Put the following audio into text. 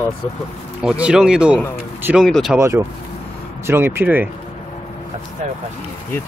나왔어. 지렁이도 잡아줘. 지렁이 필요해. 같이 타격하시. 얘.